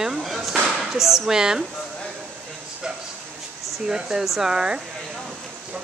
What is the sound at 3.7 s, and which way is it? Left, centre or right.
Speech, centre.